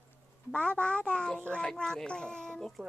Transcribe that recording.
Bye-bye, Daddy and Go for a hike today, huh? Rockland. Go for